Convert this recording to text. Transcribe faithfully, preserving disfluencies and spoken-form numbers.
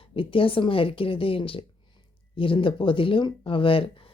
வித்தியாசமாக இருக்கிறதே என்று. இருந்த போதிலும் அவர்.